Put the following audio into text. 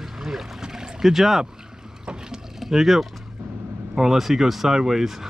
Good job. There you go. Or unless he goes sideways.